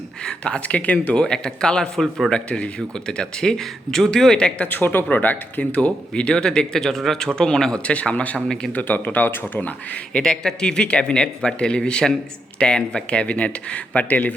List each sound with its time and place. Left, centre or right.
0.3 s speech: centre
4.8 s speech: left